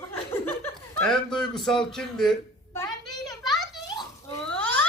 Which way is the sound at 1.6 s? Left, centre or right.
Centre.